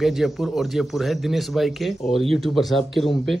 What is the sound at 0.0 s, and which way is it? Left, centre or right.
Speech, centre.